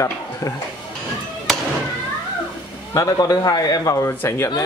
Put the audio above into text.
Lát nữa con thứ hai em vào trải nghiệm nhé.